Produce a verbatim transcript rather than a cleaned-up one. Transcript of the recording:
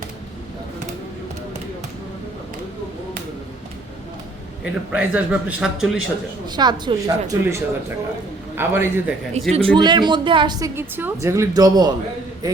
এটার প্রাইস আসবে আপনি সাতচল্লিশ হাজার। সাতচল্লিশ হাজার। সাতচল্লিশ হাজার টাকা। আবার এই যে দেখেন, যেগুলি একটু ঝুলের নাকি- মধ্যে আসছে কিছু। যেগুলি ডবল।